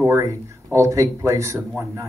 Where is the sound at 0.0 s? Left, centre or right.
Right.